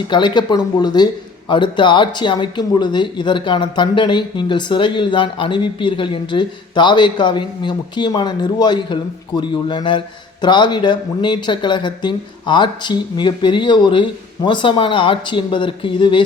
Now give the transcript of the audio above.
கலைக்கப்படும் பொழுது, அடுத்த ஆட்சி அமைக்கும் பொழுது இதற்கான தண்டனை நீங்கள் சிறையில்தான் அனுபவிப்பீர்கள் என்று தவெகவின் மிக முக்கியமான நிர்வாகிகளும் கூறியுள்ளனர். திராவிட முன்னேற்றக் கழகத்தின் ஆட்சி மிகப்பெரிய ஒரு மோசமான ஆட்சி என்பதற்கு இதுவே.